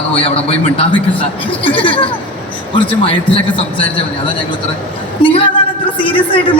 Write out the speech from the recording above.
പോയി അവിടെ പോയി മിണ്ടാൻ നിൽക്കണ്ട, കുറച്ച് മയത്തിലൊക്കെ സംസാരിച്ചാൽ മതി. അതാ ഞങ്ങൾ ഇത്ര നിങ്ങളതാണ് അത്ര സീരിയസ് ആയിട്ട്.